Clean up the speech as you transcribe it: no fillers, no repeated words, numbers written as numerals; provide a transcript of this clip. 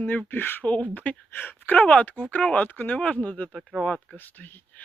Не пішов би. В кроватку, неважно, де та кроватка стоїть.